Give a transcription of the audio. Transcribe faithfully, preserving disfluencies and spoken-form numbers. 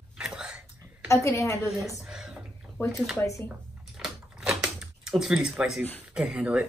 I couldn't handle this. Way too spicy. It's really spicy. Can't handle it.